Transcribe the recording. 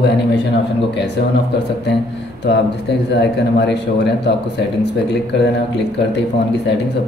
Animation option को कैसे on off कर सकते हैं। तो आप देखते हैं जैसे आइकन हमारे शो हो रहे हैं तो आपको सेटिंग्स पे क्लिक कर देना है। क्लिक करते ही फ़ोन की सेटिंग्स।